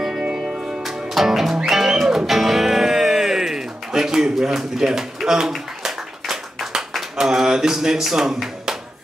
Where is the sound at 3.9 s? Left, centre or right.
Centre.